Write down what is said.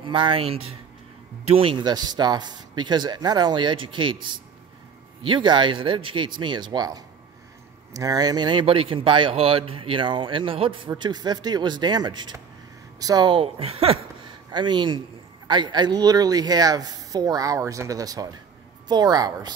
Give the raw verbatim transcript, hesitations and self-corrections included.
Mind doing this stuff because it not only educates you guys, it educates me as well. All right, I mean, anybody can buy a hood, you know, and the hood for two fifty, it was damaged. So, I mean, I, I literally have four hours into this hood. Four hours.